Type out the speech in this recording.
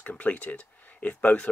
Completed. If both